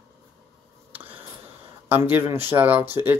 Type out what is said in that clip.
I'm giving a shout out to